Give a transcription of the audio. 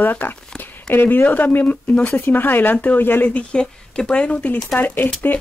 De acá. En el video también, no sé si más adelante o ya les dije que pueden utilizar este